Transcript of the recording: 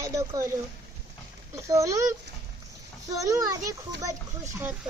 ફાયદો કર્યો. સોનુ આજે ખૂબ જ ખુશ હતો.